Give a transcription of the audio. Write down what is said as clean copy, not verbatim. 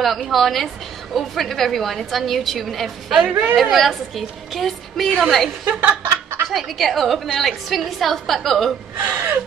Out my harness all in front of everyone. It's on YouTube and everything. Oh really? Everyone else is going, kiss me, and I'm like trying to get up, and then I like swing myself back up.